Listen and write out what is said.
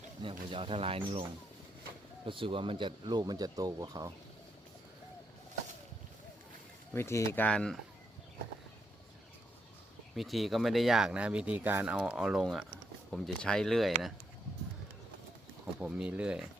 เนี่ยผมจะเอาทลายนี้ลง รู้สึกว่าลูกมันจะโตกว่าเขา วิธีก็ไม่ได้ยากนะ วิธีการเอาลงอ่ะ ผมจะใช้เลื่อยนะ ของผมมีเลื่อย